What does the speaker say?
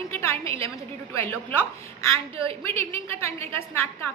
का टाइम है 11:30 to 12 o'clock and mid evening का टाइम रहेगा स्नैक का।